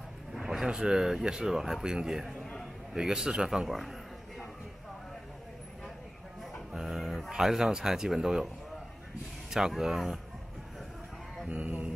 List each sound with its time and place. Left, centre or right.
0.3 s a man's voice: centre
3.6 s a man's voice: centre
6.7 s a sound: centre
7.2 s speech: centre
9.5 s speech: centre
11.4 s a sound: right